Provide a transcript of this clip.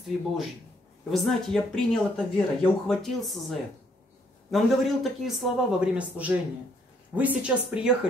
Божьем. И вы знаете, я принял это верой, я ухватился за это. Но он говорил такие слова во время служения. Вы сейчас приехали.